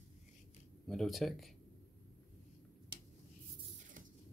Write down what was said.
Milotic.